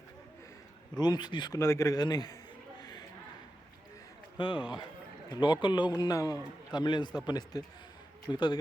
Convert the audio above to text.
Rooms తీసుకున్న దగ్గర కానీ, లోకల్లో ఉన్న తమిళియన్స్ తప్పనిస్తే మిగతా దగ్గర.